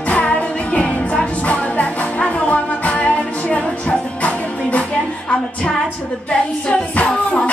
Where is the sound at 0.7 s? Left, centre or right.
Left.